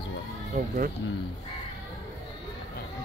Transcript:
Well. Okay.